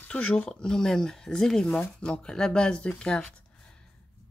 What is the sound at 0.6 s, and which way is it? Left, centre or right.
Speech, centre.